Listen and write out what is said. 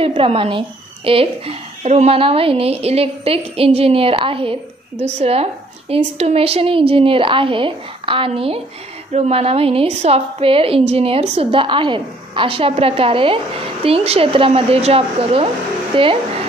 प्रमाणे एक रुमाना वहिनी इलेक्ट्रिक इंजिनियर आहेत, दुसरं इन्स्ट्रुमेशन इंजिनियर आहे आणि रुमाना वहिनी सॉफ्टवेअर इंजिनियरसुद्धा आहेत. अशा प्रकारे तीन क्षेत्रामध्ये जॉब करून ते.